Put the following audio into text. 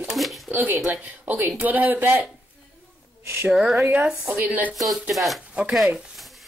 Okay, do you want to have a bet? Sure, I guess. Okay, let's go to bet. Okay.